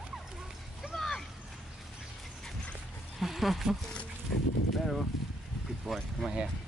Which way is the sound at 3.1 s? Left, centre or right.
Centre.